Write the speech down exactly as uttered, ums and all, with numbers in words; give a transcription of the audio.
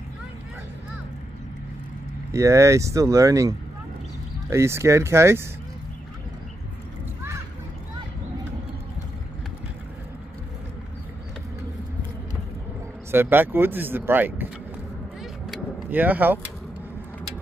Yeah, he's still learning. Are you scared, Case? So backwards is the brake. Yeah, I'll help.